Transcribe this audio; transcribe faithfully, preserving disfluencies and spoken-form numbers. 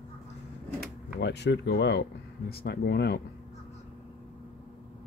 The light should go out. It's not going out.